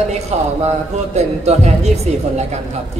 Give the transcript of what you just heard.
วันนี้ขอมาพูดเป็นตัวแทน 24 คนแล้วกันครับ